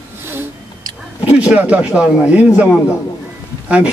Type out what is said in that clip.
Bütün silahdaşlarına eyni zamanda.